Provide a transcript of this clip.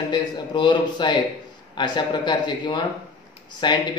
Sentence, proverbs आहेत अशा प्रकारचे किंवा सायंटिफिक.